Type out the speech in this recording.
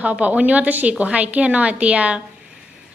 Họ bỏ ô nhua tới chỉ của hai kia nói tiệt.